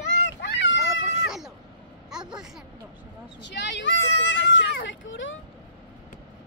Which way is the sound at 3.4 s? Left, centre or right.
Left.